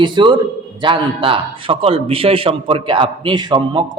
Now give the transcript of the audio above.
কিছুর জানতা, সকল বিষয় সম্পর্কে আপনি সম্যক।